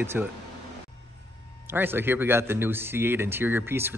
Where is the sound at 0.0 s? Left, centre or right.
Centre.